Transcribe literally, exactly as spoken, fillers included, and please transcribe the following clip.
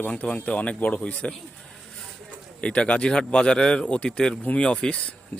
ভাঙতে ভাঙতে অনেক বড় হয়েছে। এইটা গাজীরহাট বাজারের অতীতের ভূমি অফিস।